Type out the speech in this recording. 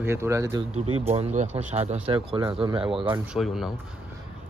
ভেতরে আছে, দুটোই বন্ধ এখন, 10:30টায় খোলে না। তো I can show you now.